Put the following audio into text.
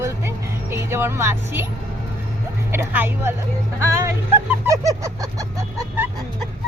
বলতে এই যে আমার মাসি, এটা হাই বলো। হাই।